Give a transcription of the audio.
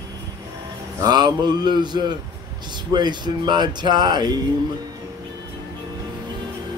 I'm a loser, just wasting my time.